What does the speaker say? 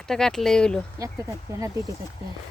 একটা কাটলেই হইলো। একটা কাটতে না দুইটা কাটতে।